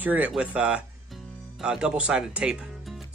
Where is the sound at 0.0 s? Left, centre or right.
Centre.